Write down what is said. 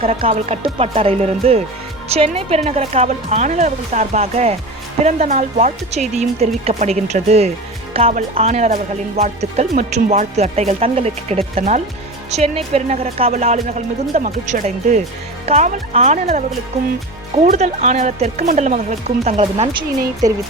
காவல் கட்டுப்பாட்டு அறையிலிருந்து சென்னை பெருநகர காவல் ஆணையாளர் அவர்கள் சார்பாக பிறந்த நாள் வாழ்த்துச் செய்தியும் தெரிவிக்கப்படுகின்றது. காவல் ஆணையாளர் அவர்களின் வாழ்த்துக்கள் மற்றும் வாழ்த்து அட்டைகள் தங்களுக்கு கிடைத்த நாள் சென்னை பெருநகர காவல் ஆளுநர்கள் மிகுந்த மகிழ்ச்சி அடைந்து காவல் ஆணையாளர் அவர்களுக்கும் கூடுதல் ஆணையாளர் தெற்கு மண்டலம் அவர்களுக்கும் தங்களது நன்றியினை தெரிவித்தார்.